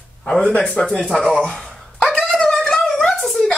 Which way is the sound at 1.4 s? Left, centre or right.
Centre.